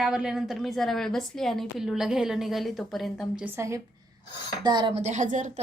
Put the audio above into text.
आवरल्यानंतर मी जरा वेळ बसली आणि पिल्लूला घ्यायला निघाली, तोपर्यंत आमचे साहेब दारामध्ये हजर.